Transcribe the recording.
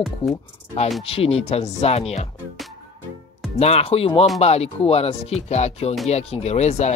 Huku nchini Tanzania. Na huyu mwamba alikuwa anasikika akiongea Kiingereza.